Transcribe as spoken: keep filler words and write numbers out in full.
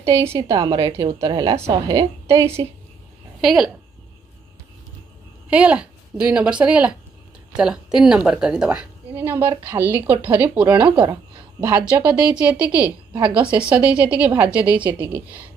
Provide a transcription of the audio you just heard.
ତେଇଶ। ତ ଆମର ଏଠି ଉତ୍ତର ହେଲା ଶହେ ତେଇଶ। ହେଇଗଲା, ହେଇଗଲା, ଦୁଇ ନମ୍ବର ସରିଗଲା। ଚାଲ ତିନି ନମ୍ବର କରିଦେବା। ତିନି ନମ୍ବର, ଖାଲି କୋଠରୀ ପୂରଣ କର। ଭାଜକ ଦେଇଛି ଏତିକି, ଭାଗ ଶେଷ ଦେଇଛି ଏତିକି, ଭାଜ୍ୟ ଦେଇଛି ଏତିକି।